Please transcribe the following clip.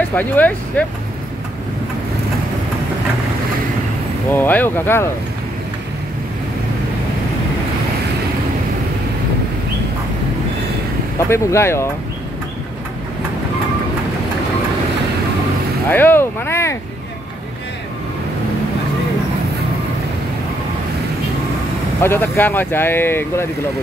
Wes banyu wes, sip. Oh, ayo gagal. Tapi munggah yo. Ayo, mana? Ojo tegang wajahe, engko lek didelok.